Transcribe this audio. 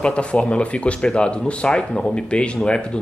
Plataforma ela fica hospedada no site, na homepage, no app do